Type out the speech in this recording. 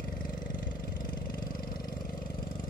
(no speech)